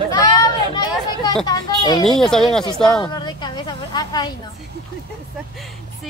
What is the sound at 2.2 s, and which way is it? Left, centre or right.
Speech, centre.